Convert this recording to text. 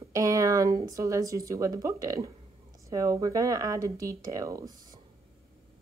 And so let's just do what the book did. So we're gonna add the details.